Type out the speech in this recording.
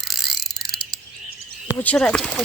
В очереті.